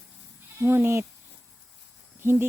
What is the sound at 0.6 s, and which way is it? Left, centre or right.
Speech, right.